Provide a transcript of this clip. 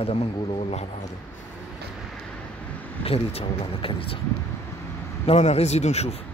هذا ما نقولوا والله العظيم كارثة، والله لا كارثة. رانا غير نزيدو نشوف.